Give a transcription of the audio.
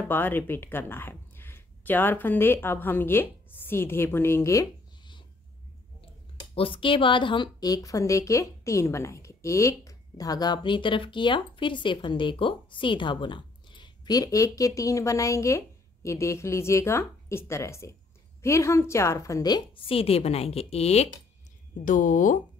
बार repeat करना है। 4 फंदे अब हम ये सीधे बुनेंगे। उसके बाद हम एक फंदे के 3 बनाएंगे। एक धागा अपनी तरफ किया, फिर से फंदे को सीधा बुना, फिर एक के 3 बनाएंगे, ये देख लीजिएगा इस तरह से। फिर हम 4 फंदे सीधे बनाएंगे, 1 2।